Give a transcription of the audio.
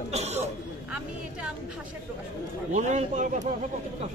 আমি এটা ভাষায় প্রকাশ করতে পারবো না। মনোনয়ন পাওয়ার ব্যাপারে কতটুকু?